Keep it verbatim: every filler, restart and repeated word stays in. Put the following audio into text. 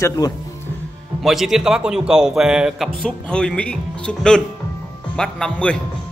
Chất luôn. Mọi chi tiết các bác có nhu cầu về cặp súp hơi Mỹ, súp đơn bát năm mươi.